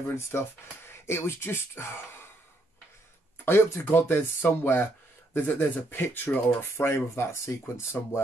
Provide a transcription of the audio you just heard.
And stuff. It was just, I hope to God there's somewhere, there's a picture or a frame of that sequence somewhere.